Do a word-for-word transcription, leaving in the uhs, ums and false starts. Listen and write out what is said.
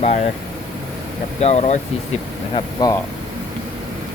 บาย กับเจ้า ร้อยสี่สิบ นะครับ ก็